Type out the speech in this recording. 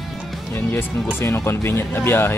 Yan guys, kung gusto nyo ng convenient na biyahe.